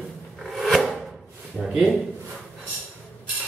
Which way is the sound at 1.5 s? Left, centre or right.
Centre.